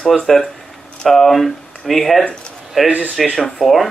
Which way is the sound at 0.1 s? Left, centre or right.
Centre.